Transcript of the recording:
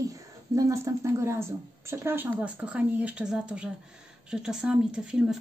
Do następnego razu. Przepraszam Was, kochani, jeszcze za to, że czasami te filmy w